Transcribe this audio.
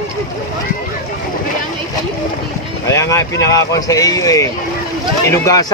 Kaya nga pinakakon sa iyo eh. Inugasan.